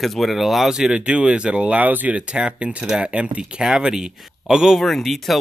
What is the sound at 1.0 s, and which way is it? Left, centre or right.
Speech, right.